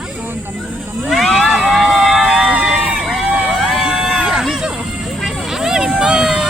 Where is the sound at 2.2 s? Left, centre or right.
Centre.